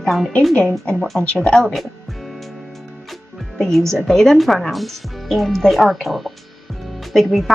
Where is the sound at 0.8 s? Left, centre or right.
Centre.